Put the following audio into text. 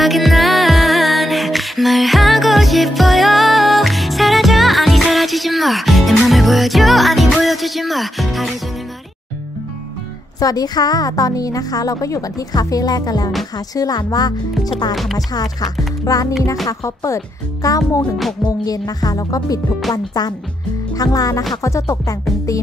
난 말하고 싶어요. 사라져 아니 사라지지 마. 내 맘을 보여줘 아니 보여주지 마. 하루 종일 말해. สวัสดีค่ะ ตอนนี้นะคะเราก็อยู่กันที่คาเฟ่แรกกันแล้วนะคะ ชื่อร้านว่าชะตาธรรมชาติค่ะ ร้านนี้นะคะเขาเปิด 9 โมงถึง 6 โมงเย็นนะคะ แล้วก็ปิดทุกวันจันทร์ ทางร้านนะคะเขาจะตกแต่งเป็นธีม